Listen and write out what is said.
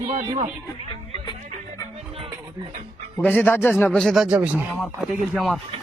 বেশি ধার যাস না, বেশি ধার যাবিস না। আমার ফাটে গেছে আমার।